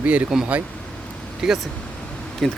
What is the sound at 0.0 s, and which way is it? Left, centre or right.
Speech, centre.